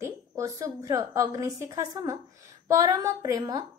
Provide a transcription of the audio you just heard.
ଓ ଶୁଭ୍ର ଅଗ୍ନିଶିଖା ସମ ପରମ ପ୍ରେମ।